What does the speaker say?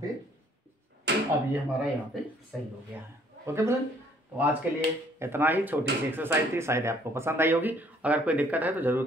अब ये हमारा यहाँ पे सही हो गया है। ओके फ्रेंड, तो आज के लिए इतना ही, छोटी सी एक्सरसाइज थी, शायद आपको पसंद आई होगी। अगर कोई दिक्कत है तो ज़रूर।